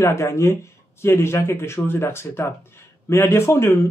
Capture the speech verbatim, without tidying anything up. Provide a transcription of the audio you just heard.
A gagné, qui est déjà quelque chose d'acceptable. Mais à défaut de